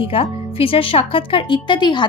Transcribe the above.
Feature সাক্ষাৎকার ইত্যাদি।